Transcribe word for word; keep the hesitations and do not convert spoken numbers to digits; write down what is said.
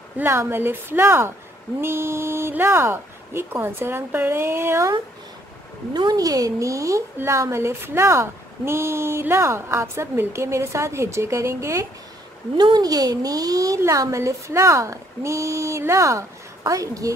लाम अलिफ ला, नीला। ये कौन सा रंग पढ़ रहे हैं हम? नून ये नी, लाम अलिफ ला, नीला। आप सब मिलके मेरे साथ हिज्जे करेंगे। नून ये नी, लाम अलिफ ला, नीला। और ये।